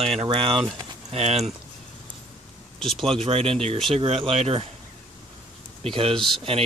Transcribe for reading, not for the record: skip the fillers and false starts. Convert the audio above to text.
Laying around, and just plugs right into your cigarette lighter, because any